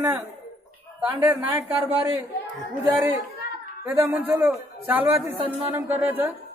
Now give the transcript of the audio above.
तांडेर नायक, कारभारी, पुजारी, पेद्द मनुषुलु शाल्वाती सन्मानम कररे छ।